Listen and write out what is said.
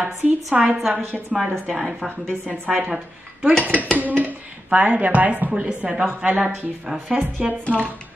Ziehzeit, sage ich jetzt mal, dass der einfach ein bisschen Zeit hat durchzuziehen, weil der Weißkohl ist ja doch relativ fest jetzt noch.